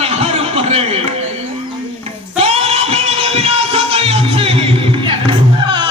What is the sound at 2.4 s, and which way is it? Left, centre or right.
Music, centre.